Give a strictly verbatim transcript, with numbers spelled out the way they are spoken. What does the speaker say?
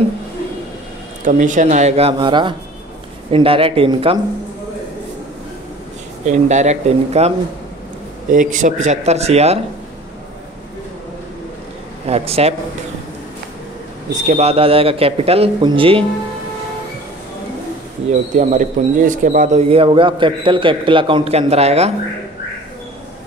Commission आएगा हमारा। Indirect income, indirect income एक सौ पचहत्तर C R accept. इसके बाद आ जाएगा कैपिटल, पूंजी, ये होती है हमारी पूंजी। इसके बाद हो गया हो गया capital, capital account के अंदर आएगा।